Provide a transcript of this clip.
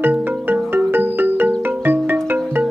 (no speech)